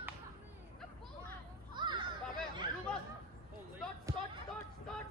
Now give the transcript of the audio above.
Være med, Jonas! Start, start, start, start!